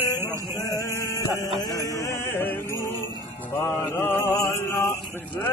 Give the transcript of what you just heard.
Παραλαβαίνουμε.